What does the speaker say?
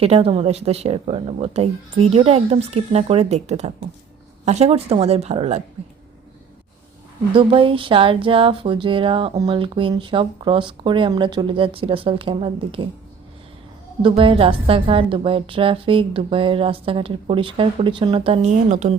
সেটাও তোমাদের সাথে শেয়ার করে নেবো। তাই ভিডিওটা একদম স্কিপ না করে দেখতে থাকো, আশা করছি তোমাদের ভালো লাগবে। দুবাই, শারজা, ফুজেরা, উম আল কুইন সব ক্রস করে আমরা চলে যাচ্ছি রাস আল খাইমার দিকে। দুবাইয়ের রাস্তাঘাট, দুবাইয়ের ট্রাফিক, দুবাইয়ের রাস্তাঘাটের পরিষ্কার পরিচ্ছন্নতা নিয়ে নতুন।